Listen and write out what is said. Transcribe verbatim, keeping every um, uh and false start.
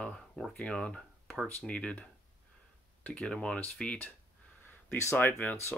Uh, working on parts needed to get him on his feet. These side vents